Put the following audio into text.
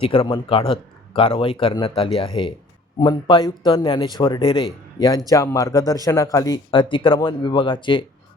अतिक्रमण काढत कारवाई करण्यात आली आहे. मनपा आयुक्त ज्ञानेश्वर ढेरे यांच्या मार्गदर्शनाखाली अतिक्रमण विभागाचे.